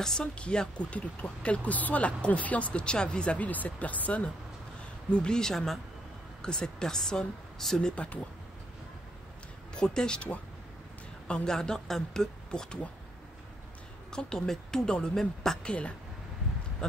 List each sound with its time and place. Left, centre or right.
0.2 s speech: left
5.1 s speech: centre
7.9 s speech: left
9.8 s a woman's voice: centre
14.1 s speech: centre
15.6 s speech: left